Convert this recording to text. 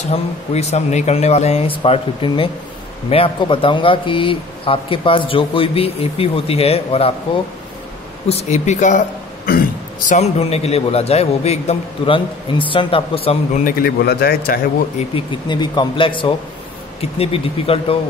हम कोई सम नहीं करने वाले हैं इस पार्ट 15 में। मैं आपको बताऊंगा कि आपके पास जो कोई भी एपी होती है और आपको उस एपी का सम ढूंढने के लिए बोला जाए, वो भी एकदम तुरंत इंस्टेंट आपको सम ढूंढने के लिए बोला जाए, चाहे वो एपी कितने भी कॉम्प्लेक्स हो, कितनी भी डिफिकल्ट हो।